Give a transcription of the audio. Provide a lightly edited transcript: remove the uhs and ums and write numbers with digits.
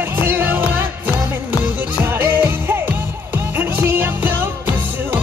들어왔다면 누구 차례? 한치 앞도 볼 수.